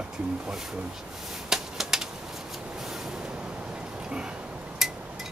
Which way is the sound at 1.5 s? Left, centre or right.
Centre.